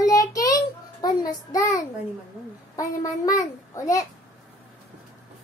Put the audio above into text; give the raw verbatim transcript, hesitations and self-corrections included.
Leking panmasdan. Panimanman. Panimanman. Ulit.